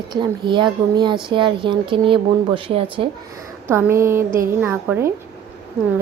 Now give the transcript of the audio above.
দেখলাম হিয়া ঘুমিয়ে আছে আর হিয়ানকে নিয়ে বোন বসে আছে। তো আমি দেরি না করে।